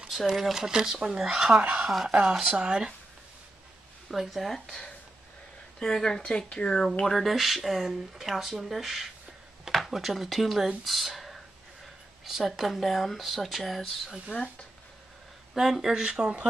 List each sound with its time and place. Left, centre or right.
0.3 s speech: centre
1.6 s speech: right
2.4 s speech: right
4.1 s speech: centre
4.5 s speech: centre
7.1 s speech: centre
14.3 s speech: left
15.5 s speech: centre
15.9 s speech: right